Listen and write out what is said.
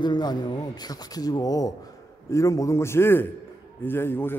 되는 거 아니에요. 피가 탁해지고 이런 모든 것이 이제 이곳에.